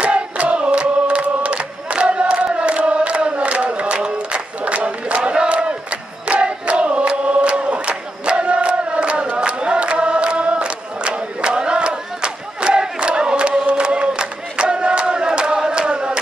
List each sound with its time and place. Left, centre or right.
0.0 s chant: right